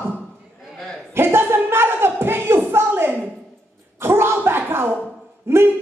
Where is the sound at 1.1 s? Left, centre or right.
Right.